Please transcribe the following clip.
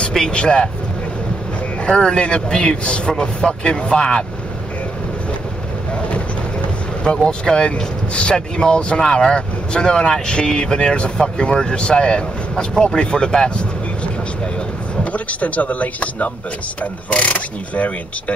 Speech left. Hurling abuse from a fucking van. But what's going 70 miles an hour, so no one actually even hears a fucking word you're saying. That's probably for the best. To what extent are the latest numbers and this new variant?